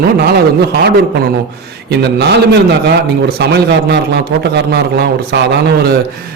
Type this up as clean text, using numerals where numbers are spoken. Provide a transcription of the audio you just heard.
நாலாவது வந்து hard work பண்ணணும். இந்த நாலுமே இருந்தாக்கா நீங்கள் ஒரு சமையல்காரனாக இருக்கலாம், தோட்டக்காரனாக இருக்கலாம், ஒரு சாதாரண ஒரு